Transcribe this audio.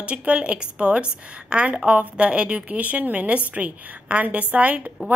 Experts and of the Education Ministry and decide